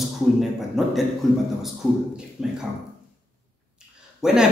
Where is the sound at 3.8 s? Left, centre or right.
Centre.